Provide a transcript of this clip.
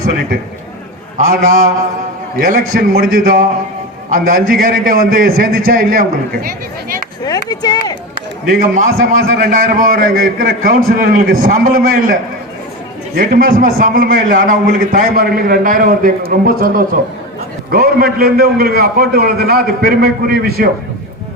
சொல்லிட்டு. ஆனா எலெக்ஷன் முடிஞ்சதும் அந்த 5 கேரண்டி வந்து சேர்ந்துச்சா இல்லையா உங்களுக்கு? நீங்க மாசம் மாசம் 2000 ரூபாய் வர, இங்க இருக்கிற கவுன்சிலர்களுக்கு சம்பளமே இல்லை, 8 மாசமா சம்பளமே இல்லை. ஆனா உங்களுக்கு தாய்மார்களுக்கு 2000 வருது, எங்களுக்கு ரொம்ப சந்தோஷம். கவர்மெண்ட்ல இருந்து உங்களுக்கு அக்கௌண்ட் வருதுன்னா அது பெருமைக்குரிய விஷயம்.